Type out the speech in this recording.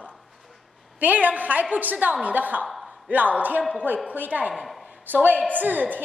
别人还不知道你的好，老天不会亏待你。所谓自天。